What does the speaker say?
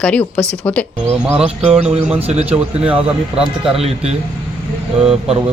उपस्थित होते. महाराष्ट्र नवनिर्माण सेनेच्या वतीने आज आम्ही प्रांत कार्यालय येथे.